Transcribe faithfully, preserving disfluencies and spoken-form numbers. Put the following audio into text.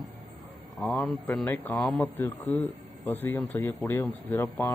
ஆண் பெண்ணை காமத்திற்கு வசியம் செய்யக்கூடிய சிறப்பான.